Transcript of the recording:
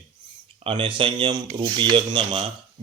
અને સંયમ રૂપી યજ્ઞમાં.